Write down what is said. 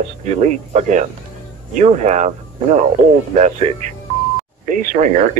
Delete again. You have no old message. BassRinger